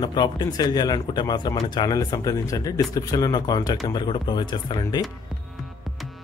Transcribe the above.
నా ప్రాపర్టీని సేల్ చేయాలనుకుంటే మాత్రం మన ఛానల్ని సంప్రదించండి. డిస్క్రిప్షన్లో నా కాంటాక్ట్ నెంబర్ కూడా ప్రొవైడ్ చేస్తానండి.